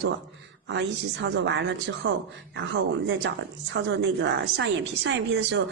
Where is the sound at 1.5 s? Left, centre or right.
Right.